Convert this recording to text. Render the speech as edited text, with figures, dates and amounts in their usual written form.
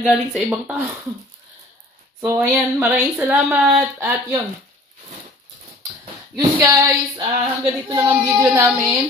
Galing sa ibang tao. So, ayan, maraming salamat. At yun. Yun guys, hanggang dito lang ang video namin.